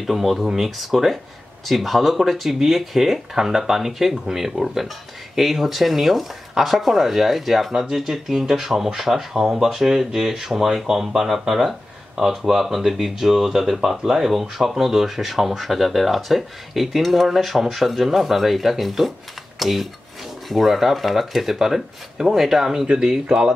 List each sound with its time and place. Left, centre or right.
0.0 s speech: centre